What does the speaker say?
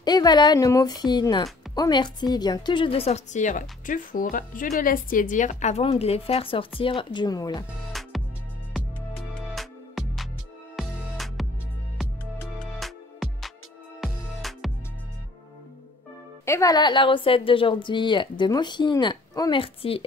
Et voilà, nos muffins aux myrtilles viennent tout juste de sortir du four. Je le laisse tiédir avant de les faire sortir du moule. Et voilà la recette d'aujourd'hui de muffins aux myrtilles.